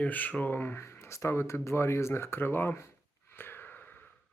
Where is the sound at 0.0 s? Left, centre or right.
Left.